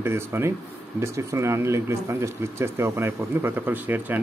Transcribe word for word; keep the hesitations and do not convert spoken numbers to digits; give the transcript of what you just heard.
తీసుకొని డిస్క్రిప్షన్లో అన్ని లింకులు ఇస్తాను, జస్ట్ క్లిక్ చేస్తే ఓపెన్ అయిపోతుంది. ప్రతి ఒక్కరు షేర్ చేయండి.